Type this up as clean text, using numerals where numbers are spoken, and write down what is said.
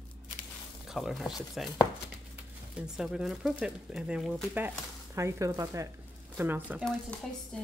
Color, I should say. And so we're gonna proof it, and then we'll be back. How you feel about that, Demelza? Can't wait to taste it.